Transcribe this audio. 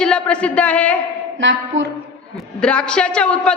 जिल्हा प्रसिद्ध आहे? नागपूर. द्राक्षाच्या उत्पादन.